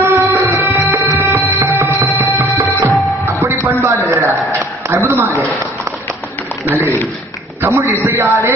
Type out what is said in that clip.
அப்படி பண்பாடுகிறார் அற்புதமாக. நன்றி. தமிழ் இசையாலே.